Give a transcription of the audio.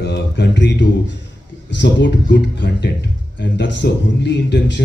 Country to support good content, and that's the only intention.